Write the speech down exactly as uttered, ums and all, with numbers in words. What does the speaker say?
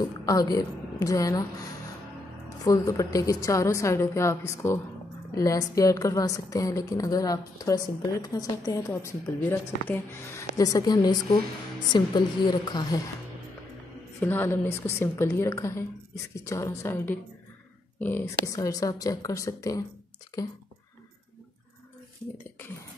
आगे जो है ना फुल दुपट्टे के चारों साइडों पे आप इसको लेस भी ऐड करवा सकते हैं, लेकिन अगर आप थोड़ा सिंपल रखना चाहते हैं तो आप सिंपल भी रख सकते हैं, जैसा कि हमने इसको सिंपल ही रखा है। फ़िलहाल हमने इसको सिंपल ही रखा है। इसकी चारों साइड, ये इसके साइड से आप चेक कर सकते हैं, ठीक है। ये देखें।